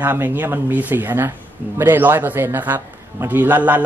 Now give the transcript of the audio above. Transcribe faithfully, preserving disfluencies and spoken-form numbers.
ทำอย่างเงี้ยมันมีเสียนะ ไม่ได้ร้อยเปอร์เซ็นต์นะครับบางทีลั่นลั่น